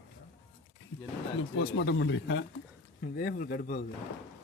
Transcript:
Postmortem பண்றியா? வேஃபுல் கடுப்பாகுது.